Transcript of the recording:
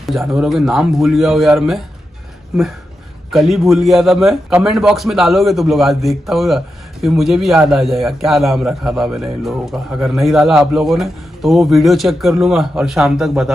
जानवरों के नाम भूल गया हूँ यार मैं कल ही भूल गया था मैं। कमेंट बॉक्स में डालोगे तुम लोग, आज देखता हूँ फिर मुझे भी याद आ जाएगा क्या नाम रखा था मैंने इन लोगों का। अगर नहीं डाला आप लोगों ने तो वो वीडियो चेक कर लूँगा और शाम तक बता।